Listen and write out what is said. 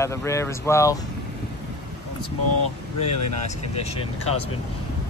The rear as well. Once more, really nice condition. The car's been